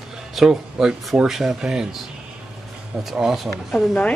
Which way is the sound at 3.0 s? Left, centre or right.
Centre.